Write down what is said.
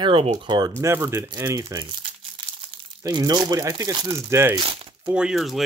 Terrible card. Never did anything. I think nobody, I think to this day, 4 years later,